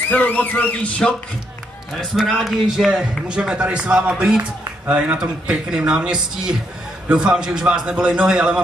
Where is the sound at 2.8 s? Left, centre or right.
Centre.